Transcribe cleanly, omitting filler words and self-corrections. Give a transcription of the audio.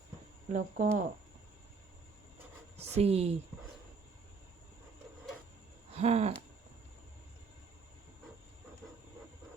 แล้วก็ 4 5